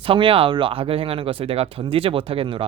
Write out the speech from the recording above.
성회와 아울러 악을 행하는 것을 내가 견디지 못하겠노라.